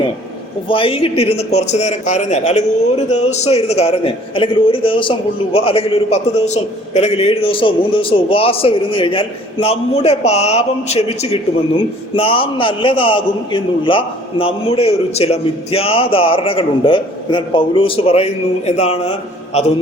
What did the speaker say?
വൈകിട്ടിരുന്ന് കുറച്ചു നേരം കരഞ്ഞാൽ, അല്ലെങ്കിൽ ഒരു ദിവസം ഇരുന്ന് കരഞ്ഞ്, അല്ലെങ്കിൽ ഒരു ദിവസം ഫുള്ള് അല്ലെങ്കിൽ ഒരു 10 ദിവസം, അല്ലെങ്കിൽ 7 ദിവസമോ 3 ദിവസമോ ഉപവാസം ഇരുന്ന് കഴിഞ്ഞാൽ നമ്മുടെ പാപം ക്ഷമിച്ചു കിട്ടുമെന്നും നാം നല്ലതാകും എന്നുള്ള നമ്മുടെ ഒരു ചില മിഥ്യാധാരണകളുണ്ട്. എന്നാൽ പൗലോസ് പറയുന്നു എന്താണ്? അതൊന്നും.